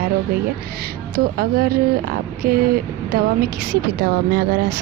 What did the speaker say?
हो गई है। तो अगर आपके दवा में, किसी भी दवा में अगर ऐसा।